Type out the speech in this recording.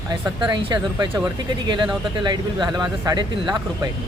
आणि 70-80 हजार रुपयाच्या वरती कधी गेलं नव्हतं, ते लाईट बिल झालं माझं 3.5 लाख रुपये.